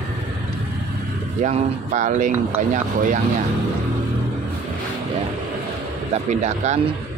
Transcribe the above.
Yang paling banyak goyangnya ya, kita pindahkan.